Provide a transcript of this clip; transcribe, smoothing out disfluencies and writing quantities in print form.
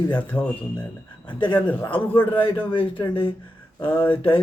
వ్యర్థం అవుతుందండి. అంతేకాని రాము కూడా రాయటం వేస్ట్ అండి. టైం.